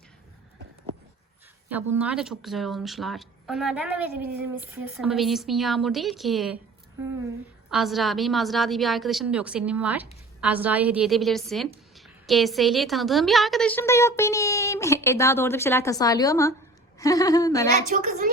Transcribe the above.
Ya bunlar da çok güzel olmuşlar. Onlardan da verebilirim istiyorsanız. Ama benim ismim Yağmur değil ki. Azra. Benim Azra diye bir arkadaşım da yok. Senin var. Azra'yı hediye edebilirsin. GS'li tanıdığım bir arkadaşım da yok benim. Eda da orada bir şeyler tasarlıyor ama. Neler? Eda çok uzun.